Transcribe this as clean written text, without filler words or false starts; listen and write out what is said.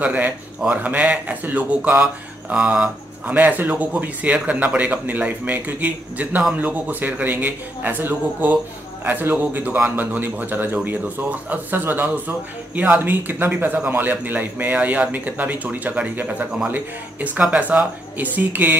कर रहे हैं और हमें ऐसे लोगों को भी शेयर करना पड़ेगा अपनी लाइफ में, क्योंकि जितना हम लोगों को शेयर करेंगे ऐसे लोगों की दुकान बंद होनी बहुत ज़्यादा ज़रूरी है दोस्तों। और सच बताऊं दोस्तों, ये आदमी कितना भी पैसा कमा ले अपनी लाइफ में, या ये आदमी कितना भी चोरी चकारी का पैसा कमा ले, इसका पैसा इसी के।